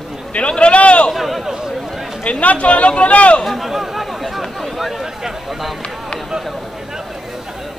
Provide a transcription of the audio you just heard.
Del otro lado. El Nacho del otro lado.